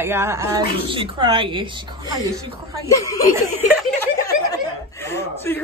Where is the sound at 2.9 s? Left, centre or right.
Centre.